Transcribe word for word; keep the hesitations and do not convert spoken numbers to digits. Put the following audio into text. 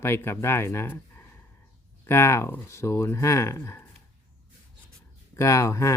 ไปกลับได้นะ เก้าศูนย์ห้า เก้าห้า